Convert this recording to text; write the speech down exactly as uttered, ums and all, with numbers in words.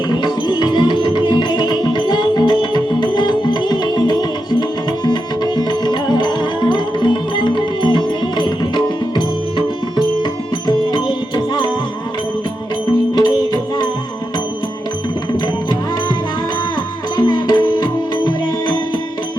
श्रीरंगे रंगे रंगे रे श्रीरंगे रंगे रंगे रे. नव्हे तुझा हा परिवार, नव्हे तुझा हा परिवार, रंगधारा क्षणभंगुर.